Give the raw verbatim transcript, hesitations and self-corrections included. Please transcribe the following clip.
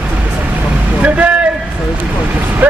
Today,